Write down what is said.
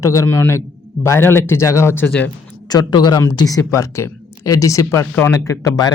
চট্টগ্রামে অনেক ভাইরাল একটি জায়গা হচ্ছে যে চট্টগ্রাম ডিসি পার্কে। এই ডিসি পার্কটা অনেক একটা ভাইরাল।